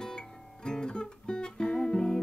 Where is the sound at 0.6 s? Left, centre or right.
Left.